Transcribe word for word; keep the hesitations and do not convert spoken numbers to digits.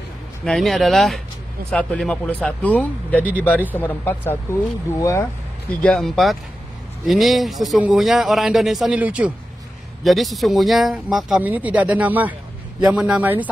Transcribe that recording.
Nah, ini adalah seratus lima puluh satu. Jadi di baris nomor empat, satu, dua, tiga, empat. Ini sesungguhnya orang Indonesia ini lucu. Jadi sesungguhnya makam ini tidak ada nama. Yang menamai ini.